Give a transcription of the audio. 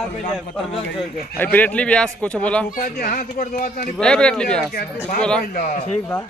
अरे ब्रेटली व्यास कुछ बोला। ए ब्रेटली व्यास कुछ बोला। ठीक बा।